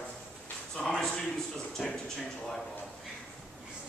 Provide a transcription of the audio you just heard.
So how many students does it take to change a light bulb?